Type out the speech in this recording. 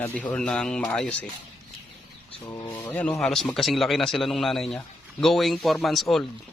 Na-dehorn ng maayos eh. So, ayan oh, halos magkasing laki na sila nung nanay niya. Going 4 months old.